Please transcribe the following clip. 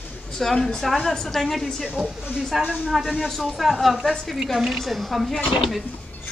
Søren og Visala, og så ringer de og siger, åh, Visala, hun har den her sofa, og hvad skal vi gøre med den? Kom her hjem med den.